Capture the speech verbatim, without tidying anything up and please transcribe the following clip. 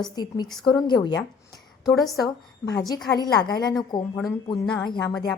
व्यवस्थित मिक्स करून घेऊया. थोडंसं भाजी खाली लागायला नको म्हणून पुन्हा ह्यामध्ये.